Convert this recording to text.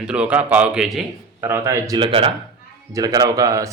మెంతులు ఒక పావు కేజీ. తర్వాత జీలకర్ర ఒక.